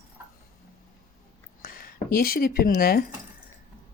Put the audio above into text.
Yeşil ipimle.